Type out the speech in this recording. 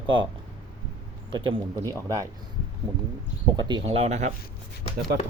ก็จะหมุนตัวนี้ออกได้ หมุนปกติของเรานะครับ แล้วก็